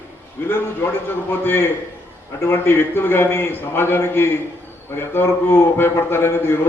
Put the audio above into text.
విలువను జోడించకపోతే అటువంటి వ్యక్తులు కానీ సమాజానికి మరి ఎంతవరకు ఉపయోగపడతారనేది ఈ రోజు.